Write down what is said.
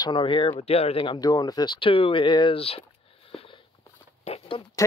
One over here, but the other thing I'm doing with this too is